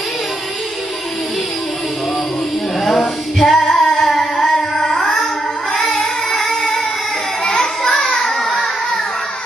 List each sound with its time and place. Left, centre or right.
2.8 s a sound: centre
3.5 s carnatic music: centre
5.9 s music: centre
8.0 s child singing: left